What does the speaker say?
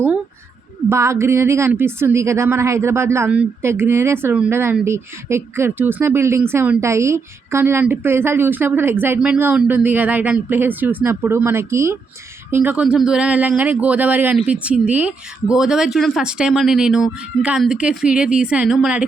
బాగా గ్రీనరీ కనిపిస్తుంది కదా. మన హైదరాబాద్లో అంత గ్రీనరీ అసలు ఉండదండి. ఎక్కడ చూసినా బిల్డింగ్సే ఉంటాయి. కానీ ఇలాంటి ప్లేసాలు చూసినప్పుడు చాలా ఎగ్జైట్మెంట్గా ఉంటుంది కదా ఇలాంటి ప్లేసెస్ చూసినప్పుడు మనకి. ఇంకా కొంచెం దూరం వెళ్ళంగానే గోదావరి కనిపించింది. గోదావరి చూడడం ఫస్ట్ టైం అండి నేను, ఇంకా అందుకే వీడియో తీశాను. మా డాడీ.